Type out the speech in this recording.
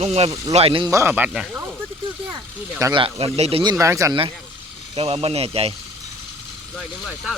ลุงว่า100บ่บัตรนะ เอ้าก็ถือแค่ จักละได้ยินว่าจั่งซั่นนะ แต่ว่าบ่แน่ใจ 100 120